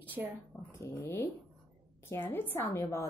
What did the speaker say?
Picture. Okay. Can you tell me about